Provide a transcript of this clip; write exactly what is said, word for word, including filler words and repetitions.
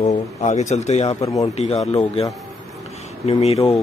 तो आगे चलते यहाँ पर मोंटी कार्लो हो गया, न्यूमीरो।